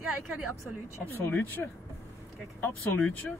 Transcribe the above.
Ja, ik ga die absoluutje doen. Absoluutje? Kijk. Absoluutje.